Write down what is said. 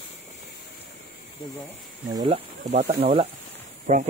Nawala. Kabata, nawala. Prank.